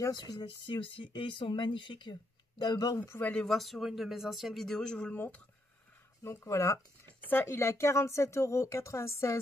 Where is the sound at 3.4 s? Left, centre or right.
Centre; by 5.4 s left.